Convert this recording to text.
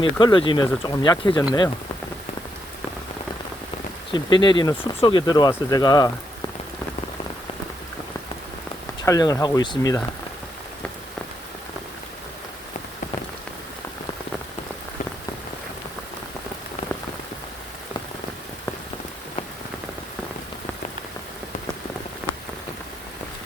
걸러지면서 조금 약해졌네요. 지금 비 내리는 숲속에 들어와서 제가 촬영을 하고 있습니다.